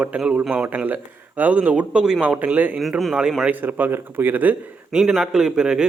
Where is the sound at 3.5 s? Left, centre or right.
Right.